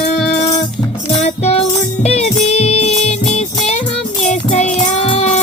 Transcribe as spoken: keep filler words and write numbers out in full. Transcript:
నాతో ఉండేది నీ స్నేహం యేసయ్యా.